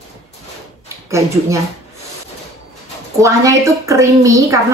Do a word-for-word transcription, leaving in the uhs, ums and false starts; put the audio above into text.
Kejunya. Kuahnya itu creamy karena